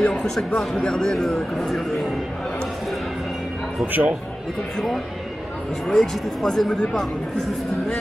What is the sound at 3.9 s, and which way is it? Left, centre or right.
Speech, right.